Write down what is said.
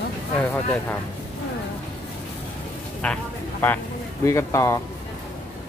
เออเข้าใจทำ อ่ะ ไปลุยกันต่อ